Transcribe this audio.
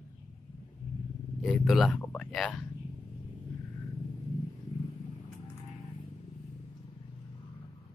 Ya itulah pokoknya.